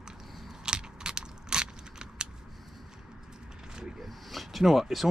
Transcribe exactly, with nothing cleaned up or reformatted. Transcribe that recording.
There we go. Do you know what? It's